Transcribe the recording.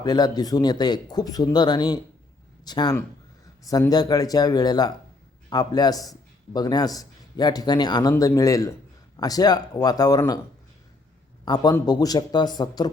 आपल्याला दिसून येते. खूप सुंदर आणि छान संध्याकाळच्या वेळेला आपल्यास बघण्यास या ठिकाणी आनंद मिळेल अशा वातावरण आपण बघू शकता. 70.